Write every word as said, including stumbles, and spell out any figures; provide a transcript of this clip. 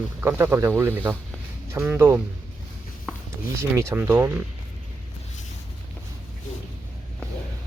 깜짝깜짝 놀랍니다. 참돔 이십 미 참돔.